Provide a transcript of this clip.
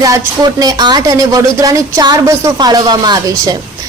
રાજકોટને 8 અને વડોદરાને 4 બસો ફાળવવામાં આવી છે.